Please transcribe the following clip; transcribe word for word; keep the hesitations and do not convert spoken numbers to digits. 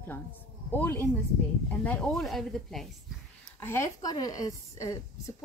Plants all in this bed, and they're all over the place. I have got a, a, a support.